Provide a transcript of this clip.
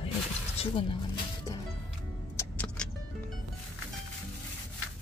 애들이 죽어나갔나 보다.